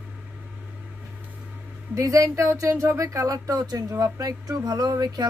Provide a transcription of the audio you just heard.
ডিজাইনটাও চেঞ্জ হবে, কালারটাও চেঞ্জ হবে, আপনারা একটু ভালোভাবে খেয়াল।